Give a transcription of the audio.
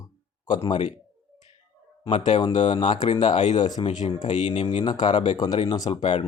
ಕೊತ್ತಂಬರಿ ಮತ್ತು ಒಂದು 4ರಿಂದ 5 ಹಸಿಮೆಣ್ಸಿನ್ಕಾಯಿ. ನಿಮ್ಗೆ ಇನ್ನೂ ಖಾರ ಬೇಕು ಅಂದರೆ ಇನ್ನೊಂದು ಸ್ವಲ್ಪ ಆ್ಯಡ್.